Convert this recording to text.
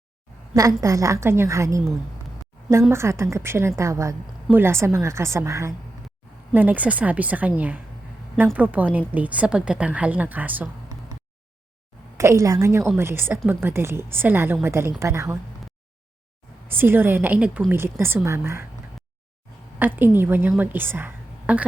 Naantala ang kanyang honeymoon nang makatanggap siya ng tawag mula sa mga kasamahan na nagsasabi sa kanya ng proponent date sa pagtatanghal ng kaso. Kailangan niyang umalis at magmadali sa lalong madaling panahon. Si Lorena ay nagpumilit na sumama at iniwan niyang mag-isa ang